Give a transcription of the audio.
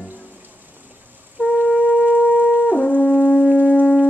(no speech)